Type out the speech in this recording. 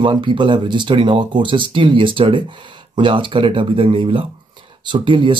People have registered in our courses till yesterday. मुझे आज का डेटा अभी तक नहीं मिला। So till.